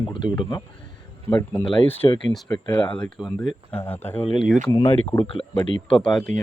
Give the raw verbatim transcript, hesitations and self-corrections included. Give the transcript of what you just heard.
கொடுத்துக்கிட்டு இருந்தோம். பட் இந்த life stock inspector அதுக்கு வந்து தகவல்கள் இதுக்கு முன்னாடி கொடுக்கல. பட் இப்போ பார்த்தீங்க.